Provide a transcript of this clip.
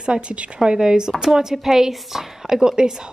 Excited to try those. Tomato paste. I got this.